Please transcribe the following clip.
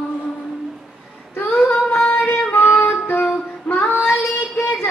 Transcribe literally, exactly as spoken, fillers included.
তোমার মতো মালিক।